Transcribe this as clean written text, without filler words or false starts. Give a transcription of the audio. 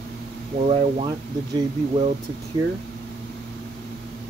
where I want the JB Weld to cure.